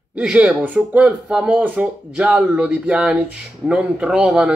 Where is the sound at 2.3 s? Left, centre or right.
Centre.